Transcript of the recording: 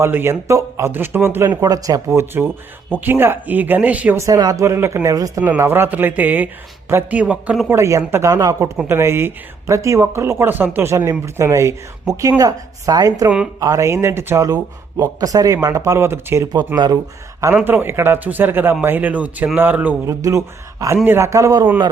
వాళ్ళు ఎంతో అదృష్టవంతులని కూడా చెప్పవచ్చు. ముఖ్యంగా ఈ గణేష్ యువసేన ఆధ్వర్యంలో ఇక్కడ నిర్వహిస్తున్న నవరాత్రులు అయితే ప్రతి ఒక్కరిని కూడా ఎంతగానో ఆకట్టుకుంటున్నాయి. ప్రతి ఒక్కరిలో కూడా సంతోషాన్ని నింపుతున్నాయి. ముఖ్యంగా సాయంత్రం 6 అయిందంటే చాలు ఒక్కసారి మండపాల వద్దకు చేరిపోతున్నారు. అనంతరం ఇక్కడ చూశారు కదా, మహిళలు, చిన్నారులు, వృద్ధులు అన్ని రకాల వారు ఉన్నారు.